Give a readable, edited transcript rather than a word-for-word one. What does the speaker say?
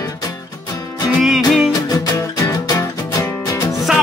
Mm-hmm.